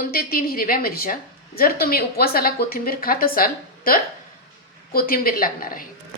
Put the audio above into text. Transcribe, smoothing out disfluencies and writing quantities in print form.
2 ते 3 हिरव्या मिरच्या. जर तुम्ही उपवासाला कोथिंबीर खात असाल तर कोथिंबीर लागणार आहे.